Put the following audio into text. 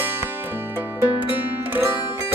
(no speech)